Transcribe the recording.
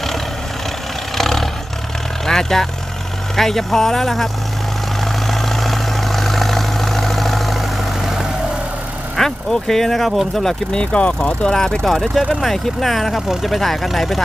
น่าจะ ใกล้จะพอแล้วล่ะครับ อ่ะโอเคนะครับผมสำหรับคลิปนี้ก็ขอตัวลาไปก่อนเดี๋ยวเจอกันใหม่คลิปหน้านะครับผมจะไปถ่ายกันไหนไปถ่าย